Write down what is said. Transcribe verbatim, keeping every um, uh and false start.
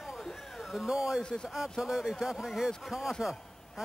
The noise is absolutely deafening. Here's Carter.